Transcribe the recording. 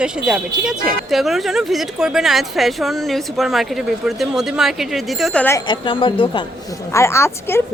এসে যাবে, ঠিক আছে? তো এগুলোর জন্য ভিজিট করবেন আয়াত fashion new super মার্কেটের বিপরীতে মোদি মার্কেটের দ্বিতীয় তলায় 1 নম্বর দোকান। আর আজকের